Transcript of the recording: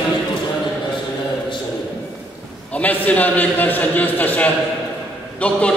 Miklós emlékverseny jelent viseli. A Messén emlékverseny győztese dr.